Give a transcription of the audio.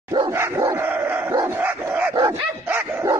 (no speech)